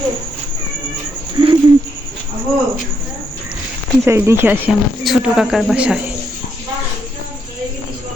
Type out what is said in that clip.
যাই দেখে আসি আমার ছোট কাকার বাসায়।